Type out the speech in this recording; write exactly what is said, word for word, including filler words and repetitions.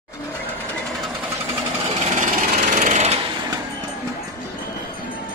(no speech)